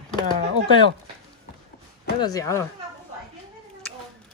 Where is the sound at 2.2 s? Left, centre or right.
Centre.